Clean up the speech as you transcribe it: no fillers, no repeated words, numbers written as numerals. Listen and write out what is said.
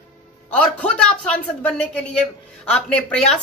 और खुद आप सांसद बनने के लिए आपने प्रयास।